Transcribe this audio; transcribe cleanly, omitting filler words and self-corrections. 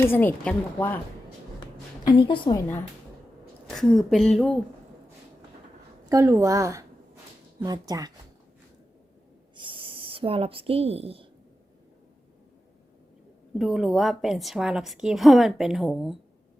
ที่สนิทกันบอกว่า อันนี้ก็สวยนะ คือเป็นรูป ก็รู้ว่ามาจาก Swarovski ดูรู้ว่าเป็น Swarovski เพราะมันเป็นหงส์